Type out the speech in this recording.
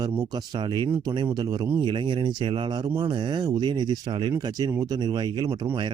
மு.க. ஸ்டாலின், துணை முதல்வரும் இளைஞரணி செயலாளருமான உதயநிதி ஸ்டாலின், கட்சியின் மூத்த நிர்வாகிகள் மற்றும்.